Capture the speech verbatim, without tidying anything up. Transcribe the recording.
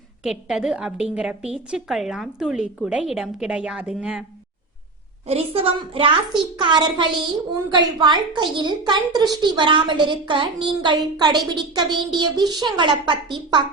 கெட்டது அப்படிங்கிற பேச்சுக்கெல்லாம் துளி கூட இடம் கிடையாதுங்க. ரிஷபம் ராசிக்காரர்களே, உங்கள் வாழ்க்கையில் கண் திருஷ்டி வராமல் இருக்க நீங்கள் கடைபிடிக்க வேண்டிய விஷயங்களை பத்தி.